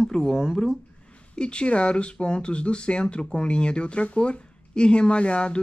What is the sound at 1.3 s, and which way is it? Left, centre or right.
Speech, centre.